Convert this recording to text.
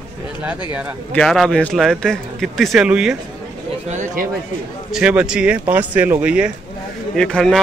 लाए थे 11 भैंस लाए थे। कितनी सेल हुई है? इसमें से 6 बची। 6 बची है, 5 सेल हो गई है। ये खरना।